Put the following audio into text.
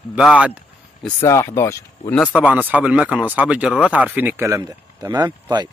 بعد الساعة 11، والناس طبعا أصحاب المكن وأصحاب الجرارات عارفين الكلام ده. تمام. طيب.